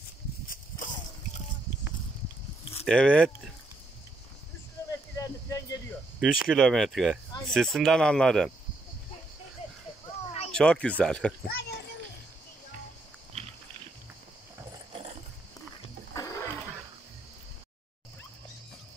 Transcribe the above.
Evet. 3 kilometre ileride tren geliyor. 3 kilometre. Sesinden anladın. Çok güzel.